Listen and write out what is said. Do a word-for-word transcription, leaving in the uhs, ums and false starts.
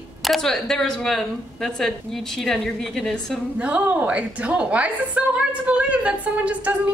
That's what, there was one that said you cheat on your veganism. No, I don't. Why is it so hard to believe that someone just doesn't